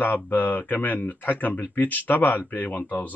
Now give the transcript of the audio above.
نلعب كمان نتحكم بال pitch تبع ال PA 1000.